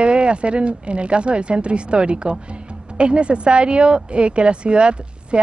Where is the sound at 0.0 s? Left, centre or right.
Right.